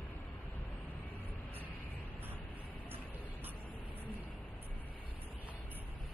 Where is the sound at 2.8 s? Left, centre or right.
Right.